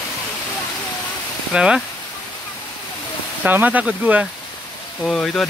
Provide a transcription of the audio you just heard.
Kenapa? Salma takut gua. Oh, itu ada.